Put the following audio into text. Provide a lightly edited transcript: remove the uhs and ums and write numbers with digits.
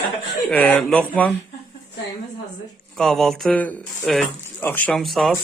Lokman Çayımız hazır. Kahvaltı akşam saat.